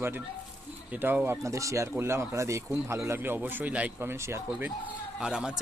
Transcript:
বাড়ির এটাও আপনাদের শেয়ার করলাম। আপনারা দেখুন, ভালো লাগলে অবশ্যই like, comment, share করবেন। আর আমার